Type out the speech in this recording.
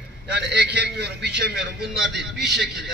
Yani ekemiyorum, biçemiyorum bunlar değil. Bir şekilde.